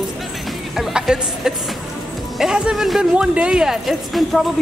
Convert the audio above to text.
It hasn't even been one day yet. It's been probably